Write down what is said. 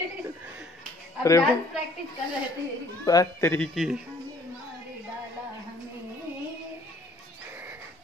अरे dance practice कर रहे थे। बात तेरी की। हमें मार डाला हमें।